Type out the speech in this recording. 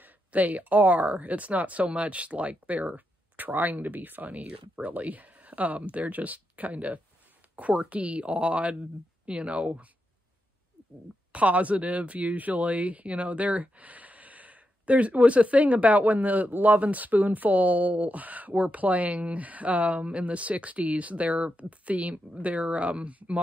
They are. It's not so much like they're trying to be funny, really. They're just kind of quirky, odd, you know, positive usually. You know, there was a thing about when the Lovin' Spoonful were playing in the 60s, their theme, their